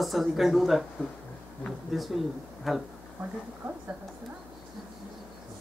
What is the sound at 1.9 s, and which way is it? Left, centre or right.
Speech, centre.